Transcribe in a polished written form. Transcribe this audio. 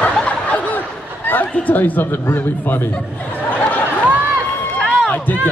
I have to tell you something really funny. I did get